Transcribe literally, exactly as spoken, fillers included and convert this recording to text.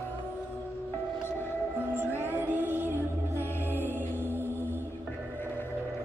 Who's ready to play?